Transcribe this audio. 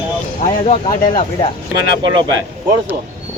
અહીંયા જો કાઢેલા પીડા. મના બોલો ભાઈ. 1600.